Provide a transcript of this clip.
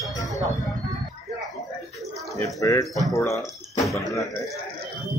ये ब्रेड पकौड़ा बन रहा है।